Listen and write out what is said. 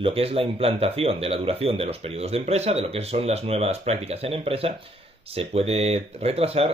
Lo que es la implantación de la duración de los periodos de empresa, de lo que son las nuevas prácticas en empresa, se puede retrasar.